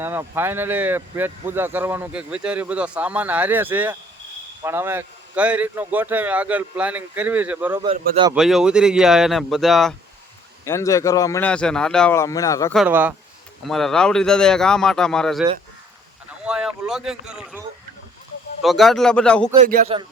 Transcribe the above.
અમે ફાઇનલી પેટ પૂજા કરવાનું કંઈક વિચાર્યું. બધો સામાન હારે છે, પણ અમે કઈ રીતનું ગોઠવી આગળ પ્લાનિંગ કરવી છે, બરોબર. બધા ભાઈઓ ઉતરી ગયા અને બધા એન્જોય કરવા મળ્યા છે અને આડાવાળા મીણા રખડવા. અમારા રાવડી દાદા એક આમ આટા મારે છે અને હું અહીંયા બ્લોગિંગ કરું છું. તો ગાડલા બધા હુકાઈ ગયા છે.